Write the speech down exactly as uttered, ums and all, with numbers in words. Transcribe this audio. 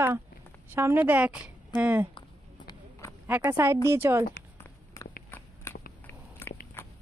সামনে দেখ, হ্যাঁ একটা সাইড দিয়ে চল।